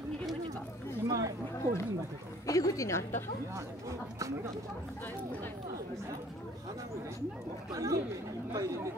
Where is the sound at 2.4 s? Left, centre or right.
Left.